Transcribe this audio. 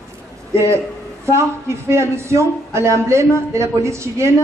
Phare qui fait allusion à l'emblème de la police chilienne.